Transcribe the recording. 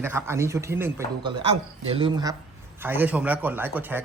นะครับ อันนี้ชุดที่ 1 ไปดูกันเลย เอ้าเดี๋ยวลืมครับ ใครก็ชมแล้วกดไลค์กดแชร์